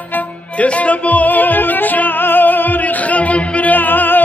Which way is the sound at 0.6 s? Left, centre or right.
Left.